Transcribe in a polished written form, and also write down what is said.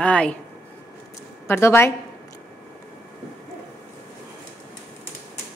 By કર દો by.